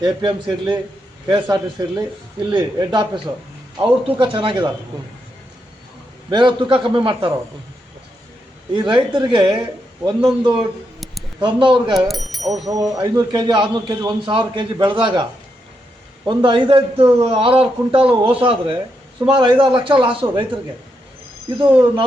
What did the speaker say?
APMC ಇರಲಿ, KSRTC ಇರಲಿ, ಇಲ್ಲಿ ಹೆಡ್ ಆಫೀಸು ಅವ್ರ ತೂಕ ಚೆನ್ನಾಗಿದ್ದಾರೆ, ಬೇರೆ ತೂಕ ಕಮ್ಮಿ ಮಾಡ್ತಾರೆ ಅವರು. ಈ ರೈತರಿಗೆ ಒಂದೊಂದು ಟರ್ನ್ ಅವ್ರಿಗೆ ಅವ್ರು 500 KG, 600 KG, 1000 KG ಬೆಳೆದಾಗ ಒಂದು ಐದೈದು ಆರಾರು ಕ್ವಿಂಟಾಲು ಮೋಸ ಆದರೆ ಸುಮಾರು 5-6 ಲಕ್ಷ ಲಾಸು ರೈತರಿಗೆ. ಇದು ನಾವು.